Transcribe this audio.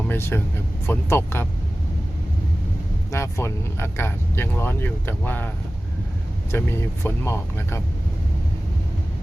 ไม่เชิงครับ ฝนตกครับ หน้าฝนอากาศยังร้อนอยู่แต่ว่า จะมีฝนหมอกนะครับ